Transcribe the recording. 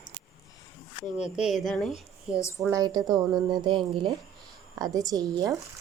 നിങ്ങൾക്ക് ഏതാണ് യൂസ്ഫുള്ളായിട്ട് തോന്നുന്നത് എങ്കിൽ അത് ചെയ്യാം.